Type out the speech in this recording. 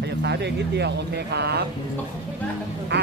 ขยับซ้ายตัวเองนิดเดียวโอเคครับ